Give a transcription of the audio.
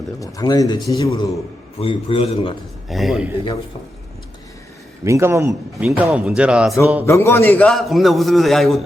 장난인데 진심으로 보여주는 것 같아서 한번 얘기하고 싶어. 민감한 문제라서. 명건이가 겁나 웃으면서 야 이거.